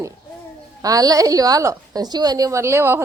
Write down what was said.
હા, લઈ લો, હાલો. શિવાની અમારે લેવા.